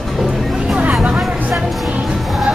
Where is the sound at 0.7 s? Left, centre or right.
Right.